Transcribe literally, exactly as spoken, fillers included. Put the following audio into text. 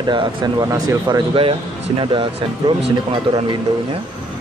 Ada aksen warna silver juga ya. Di sini ada aksen chrome, sini pengaturan window-nya.